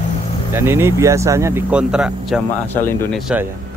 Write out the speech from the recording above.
Dan ini biasanya dikontrak jamaah asal Indonesia ya.